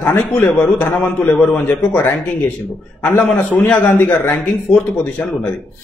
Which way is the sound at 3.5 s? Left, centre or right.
Left.